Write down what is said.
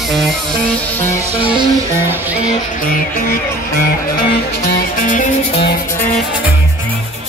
(no speech)